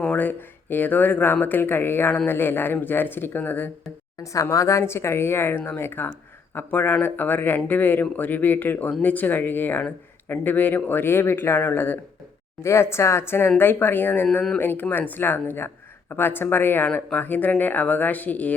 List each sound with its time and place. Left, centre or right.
0.0 s speech: left
4.2 s speech: left
12.6 s a woman's voice: left